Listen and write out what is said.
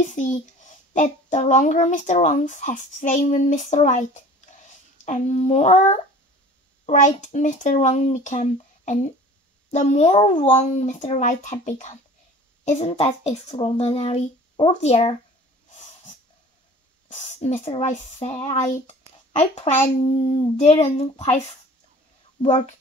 See that the longer Mr. Wrong has stayed with Mr. Right, and more right Mr. Wrong became, and the more wrong Mr. Right had become. Isn't that extraordinary? Oh dear, Mr. Right said. My plan didn't quite work.